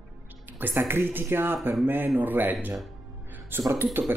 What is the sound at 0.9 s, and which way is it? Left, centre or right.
Speech, right.